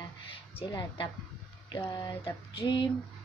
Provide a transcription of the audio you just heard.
Chỉ là tập gym.